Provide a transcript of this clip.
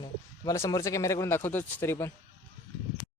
तुम्हाला समोरच्या कॅमेऱ्याकडून दाखवतोच तरी पण.